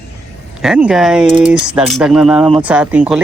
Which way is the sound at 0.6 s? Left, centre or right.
Centre.